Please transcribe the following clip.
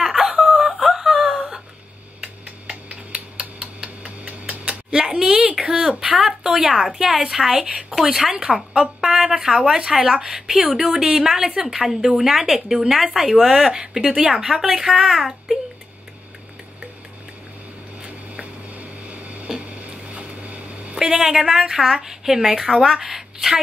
และนี่คือภาพตัวอย่างที่แอร์ใช้ cushion ของ Oppa นะคะว่าใช้แล้วผิวดูดีมากเลยที่สำคัญดูหน้าเด็กดูหน้าใสเวอร์ไปดูตัวอย่างภาพกันเลยค่ะติ๊ง เป็นยังไงกันบ้างคะเห็นไหมคะว่าใช้